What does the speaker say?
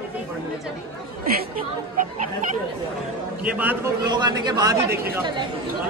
ये बात वो ब्लॉग आने के बाद ही देखेगा।